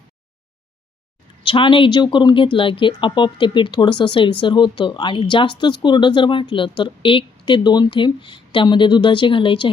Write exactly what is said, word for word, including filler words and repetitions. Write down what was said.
छान एकजीव करून घेतला की आपोआप ते पीठ थोडंसं सैलसर होतं आणि जास्तच कोरडं जर वाटलं तर एक ते दोन थेंब त्यामध्ये दुधाचे घालायचे.